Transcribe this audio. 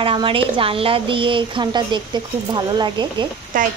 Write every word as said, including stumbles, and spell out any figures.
আর আমার এই জানলা দিয়ে এখানটা দেখতে খুব ভালো লাগে, তাই।